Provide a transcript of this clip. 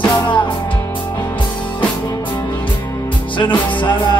Sarà, se non sarà.